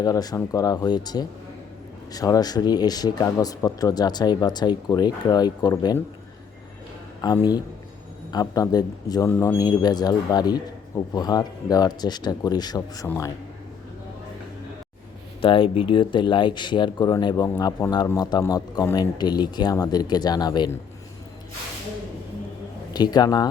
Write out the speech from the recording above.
Decoration করা হয়েছে। সরাসরি এসে কাগজপত্র যাচাই বাছাই করে ক্রয় করবেন। আমি আপনাদের জন্য নির্ভেজাল বাড়ির উপহার দেওয়ার চেষ্টা করি সব সময়। তাই ভিডিওতে লাইক, শেয়ার করুন এবং আপনার মতামত কমেন্টে লিখে আমাদেরকে জানাবেন। ঠিকানা।